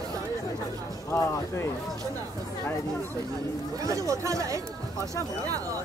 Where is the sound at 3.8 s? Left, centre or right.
Right.